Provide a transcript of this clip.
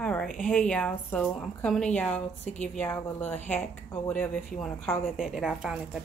All right, hey y'all, so I'm coming to y'all to give y'all a little hack or whatever, if you want to call it that, that I found at the